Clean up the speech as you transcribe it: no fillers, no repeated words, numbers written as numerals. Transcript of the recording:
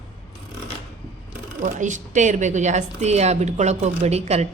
ಇಷ್ಟೇ ಇರಬೇಕು, ಜಾಸ್ತಿ ಬಿಟ್ಕೊಳಕ್ಕೆ ಹೋಗಬೇಡಿ. ಕರೆಕ್ಟ್.